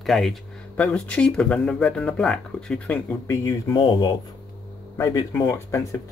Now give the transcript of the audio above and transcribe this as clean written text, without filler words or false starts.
Gauge, but it was cheaper than the red and the black, which you'd think would be used more of. Maybe it's more expensive.